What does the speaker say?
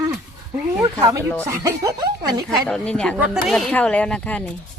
โอ้ยข่าวไม่หยุดสายวันนี้ใคร ตอนนี้เนี่ยเงินเข้าแล้วนะคะนี่